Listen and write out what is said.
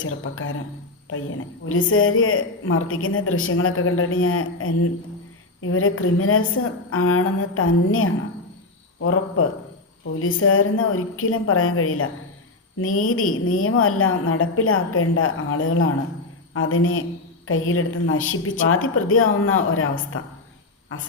ചെറുപ്പക്കാരൻ പയ്യനെ പോലീസുകാർ മർദ്ദിക്കുന്ന ദൃശ്യങ്ങളൊക്കെ കണ്ടിട്ട് ഞാൻ ഇവരെ ക്രിമിനൽസ് ആണെന്ന് തന്നെയാണ് ഉറപ്പ്. പോലീസുകാരെന്ന് ഒരിക്കലും പറയാൻ കഴിയില്ല. നീതി നിയമമെല്ലാം നടപ്പിലാക്കേണ്ട ആളുകളാണ്. അതിനെ കയ്യിലെടുത്ത് നശിപ്പിച്ച് വാദി പ്രതിയാവുന്ന ഒരവസ്ഥ.